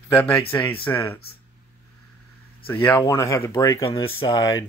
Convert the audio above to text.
If that makes any sense. So yeah, I want to have the brake on this side.